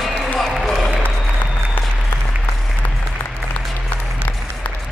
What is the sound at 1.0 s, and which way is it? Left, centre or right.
Applause, left.